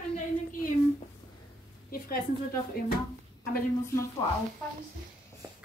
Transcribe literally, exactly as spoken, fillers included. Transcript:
Kann ihnen geben. Die fressen sie doch immer. Aber die muss man voraufweisen.